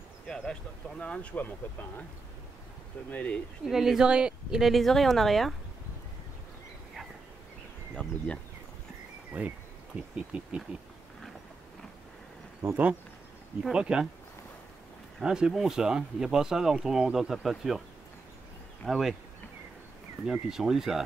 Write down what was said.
Tiens, là, t'en as un choix, mon copain. Hein. Je te mets les, Il a les oreilles en arrière. Regarde-le bien. Oui. T'entends? Il croque, hein. Hein, c'est bon ça, hein. Il n'y a pas ça dans ta pâture. Ah ouais. Bien pissenlit, ça.